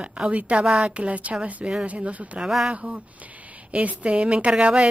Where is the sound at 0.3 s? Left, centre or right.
Right.